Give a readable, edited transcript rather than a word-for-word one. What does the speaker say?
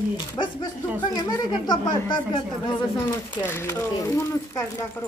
बस, बस दुखेंगे मेरे घर दाब्या तो। बस उन्होंने कर लिया। तो उन्होंने कर लिया करो।